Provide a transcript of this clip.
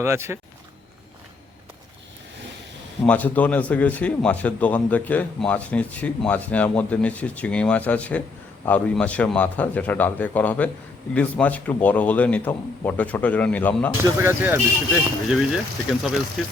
আছে। মাছের দোকানে এসে গেছি। মাছের দোকান থেকে মাছ নিচ্ছি। মাছ নেওয়ার মধ্যে নিচ্ছি চিংড়ি মাছ আছে আর রুই মাছের মাথা, যেটা ডাল দিয়ে করা হবে। ইলিশ মাছ একটু বড় হলে নিতাম, বড্ড ছোটো যেন নিলাম না। এসে গেছে আর বৃষ্টিতে ভিজে ভিজে চিকেন সব এসেছি।